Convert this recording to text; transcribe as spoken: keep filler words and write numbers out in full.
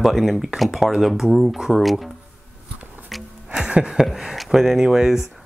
Button and become part of the Brew Crew. But anyways,